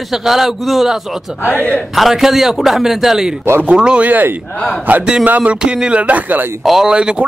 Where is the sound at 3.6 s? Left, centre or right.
Centre.